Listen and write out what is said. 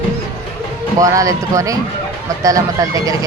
బోనాలు ఎత్తుకొని ముత్యాలమ్మ తల్లి దగ్గరికి.